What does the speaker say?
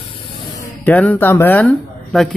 Dan tambahan lagi.